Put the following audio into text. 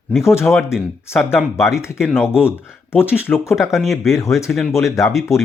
নিখোঁজ হওয়ার দিন সাদ্দাম বাড়ি থেকে নগদ 25 লক্ষ টাকা নিয়ে বের হয়েছিলেন বলে দাবি।